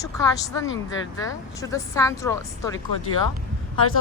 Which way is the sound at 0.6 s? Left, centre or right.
Left.